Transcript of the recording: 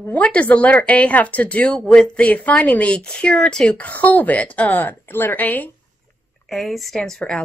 What does the letter A have to do with the finding the cure to COVID? Letter A? A stands for